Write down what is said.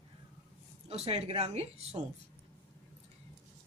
और 60 ग्राम ये सौंफ।